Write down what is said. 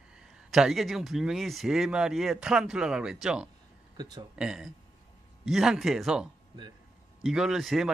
자, 이게 지금 분명히 세 마리의 타란툴라라고 했죠? 그쵸. 예. 이 상태에서 네. 이거를 세 마리.